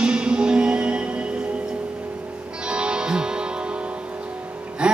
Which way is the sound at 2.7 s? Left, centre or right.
Centre.